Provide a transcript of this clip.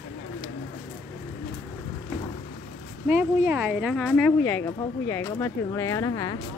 แม่ผู้ใหญ่นะคะ แม่ผู้ใหญ่กับพ่อผู้ใหญ่ก็มาถึงแล้วนะคะ